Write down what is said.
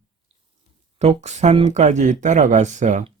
독산까지 따라가서.